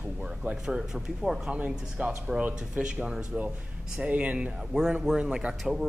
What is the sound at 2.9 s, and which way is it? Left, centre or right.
Speech, centre.